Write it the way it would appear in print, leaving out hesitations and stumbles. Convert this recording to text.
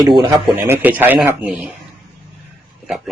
ดูนะครับคนไหนไม่เคยใช้นะครับ นี่ ครับ.